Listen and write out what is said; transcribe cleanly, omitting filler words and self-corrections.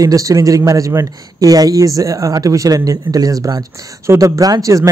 Industrial Engineering Management, AI is Artificial Intelligence branch. So the branch is